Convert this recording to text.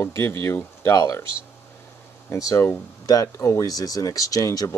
Give you dollars. And so that always is an exchangeable.